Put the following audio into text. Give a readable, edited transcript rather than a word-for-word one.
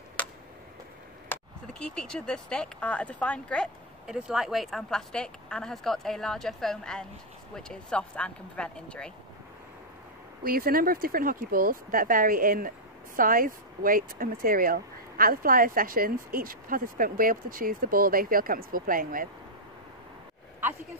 So the key features of this stick are a defined grip, it is lightweight and plastic, and it has got a larger foam end which is soft and can prevent injury. We use a number of different hockey balls that vary in size, weight and material. At the flyer sessions, each participant will be able to choose the ball they feel comfortable playing with. As you can